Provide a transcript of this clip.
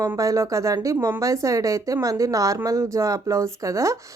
ముంబైలో కదండి. ముంబై సైడ్ అయితే మనది నార్మల్ బ్లౌజ్ కదా.